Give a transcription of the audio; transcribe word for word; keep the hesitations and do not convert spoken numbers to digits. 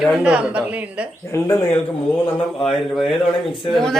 ഉണ്ട്, അമ്പർലയുണ്ട്. രണ്ട് നിങ്ങൾക്ക് മൂന്നെണ്ണം ആയിരം രൂപ. ഏത് വേണമെങ്കിൽ മിക്സ് ചെയ്ത്.